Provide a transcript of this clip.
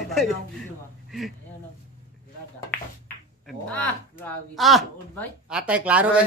Ah, grabe. Ah! Tinuod, bay. Atay, klaro.